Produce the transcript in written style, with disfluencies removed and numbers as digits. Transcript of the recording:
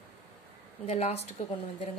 இந்த லாஸ்ட்டுக்கு கொண்டு வந்துடுங்க.